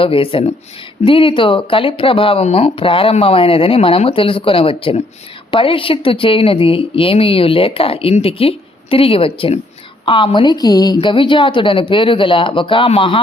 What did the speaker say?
వేసెను. దీనితో కలి ప్రభావము ప్రారంభమైనదని మనము తెలుసుకొనవచ్చును. పరీక్షిత్తు చేయునది ఏమీ లేక ఇంటికి తిరిగి వచ్చెను. ఆ మునికి గవిజాతుడని పేరుగల ఒక.